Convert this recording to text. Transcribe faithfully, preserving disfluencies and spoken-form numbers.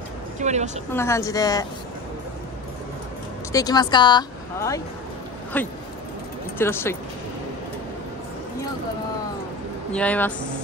決まりました。こんな感じで着ていきますか。はい。はい。いってらっしゃい。似合うかな。似合います。